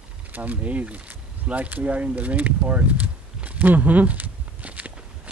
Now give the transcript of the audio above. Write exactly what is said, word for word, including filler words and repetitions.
Amazing. It's like we are in the rainforest. Mm-hmm.